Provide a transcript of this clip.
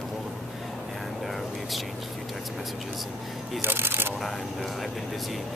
A hold of him, and we exchanged a few text messages, and he's out in Kelowna, and I've been busy.